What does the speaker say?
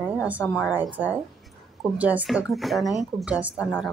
असं मळायचं आहे. खूप जास्त घट्ट नाही, खूप जास्त नरम.